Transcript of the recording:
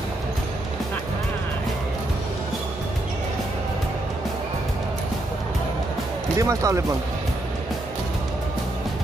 Ini Mas Talib, Bang.